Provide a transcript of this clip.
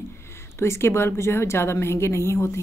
तो इसके बल्ब जो है ज़्यादा महंगे नहीं होते।